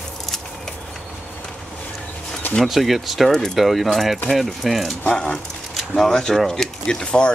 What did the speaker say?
Once they get started, though, you don't have to have the fin. Uh-uh. No, that's just get the fire.